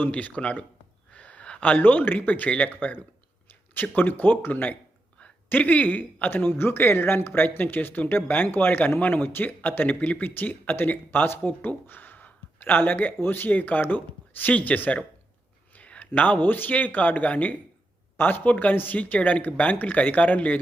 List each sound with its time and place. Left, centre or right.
0.1 s speech: left
1.1 s a sound: left
1.8 s speech: left